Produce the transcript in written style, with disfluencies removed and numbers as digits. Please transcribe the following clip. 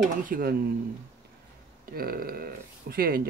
방식은 요새 이제.